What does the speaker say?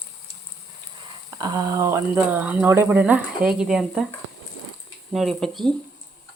ಒಂದು ನೋಡೇ ಬಿಡೋಣ ಹೇಗಿದೆ ಅಂತ. ನೋಡಿ ಬಜ್ಜಿ.